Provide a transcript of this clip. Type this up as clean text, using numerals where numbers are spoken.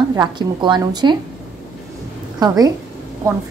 રાખી મૂકવાનું છે. હવે.